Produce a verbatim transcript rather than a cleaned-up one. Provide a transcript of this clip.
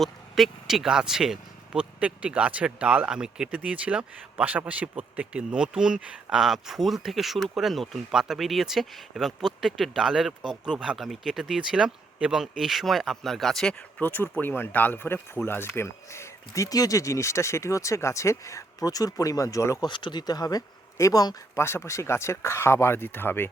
প্রত্যেকটি গাছে প্রত্যেকটি গাছের ডাল আমি কেটে দিয়েছিলাম, পাশাপাশি প্রত্যেকটি নতুন ফুল থেকে শুরু করে নতুন পাতা বেরিয়েছে এবং প্রত্যেকটি ডালের অগ্রভাগ আমি কেটে দিয়েছিলাম এবং এই সময় আপনার গাছে প্রচুর পরিমাণ ডাল ভরে ফুল আসবে। দ্বিতীয় যে জিনিসটা সেটি হচ্ছে গাছের প্রচুর পরিমাণ জলকষ্ট দিতে হবে এবং পাশাপাশি গাছের খাবার দিতে হবে।